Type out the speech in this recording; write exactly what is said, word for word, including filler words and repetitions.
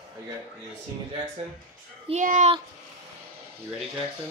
Are you gonna, are you singing, Jackson? Yeah. You ready, Jackson?